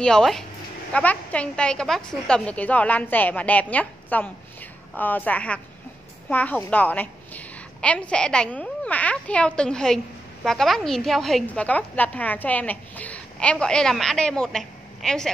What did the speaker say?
Nhiều ấy. Các bác tranh tay các bác sưu tầm được cái giò lan rẻ mà đẹp nhá. Dòng giả hạc hoa hồng đỏ này. Em sẽ đánh mã theo từng hình và các bác nhìn theo hình và các bác đặt hàng cho em này. Em gọi đây là mã D1 này. Em sẽ